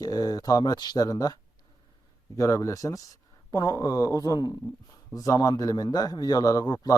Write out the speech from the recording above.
Tamirat işlerinde görebilirsiniz. Bunu uzun zaman diliminde videoları gruplar.